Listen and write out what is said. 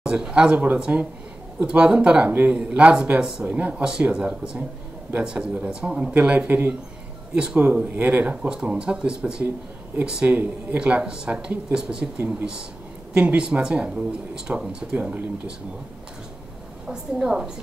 हजुर, आजबाट चाहिँ उत्पादन, तर हामीले लार्ज ब्याच होइन, 80,000को चाहिँ ब्याच साइज गरेका छौँ। अनि त्यसलाई फेरि यसको हेरेर कस्तो हुन्छ, त्यसपछि 1,60,000, त्यसपछि 3.20, 3.20मा चाहिँ हाम्रो स्टक हुन्छ। त्यो हाम्रो लिमिटेसन हो। अस्ति।